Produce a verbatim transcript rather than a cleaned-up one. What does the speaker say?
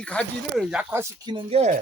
이 가지를 약화시키는 게.